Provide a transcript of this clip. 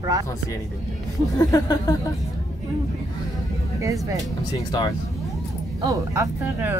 I can't see anything. Yes, but I'm seeing stars. Oh, after the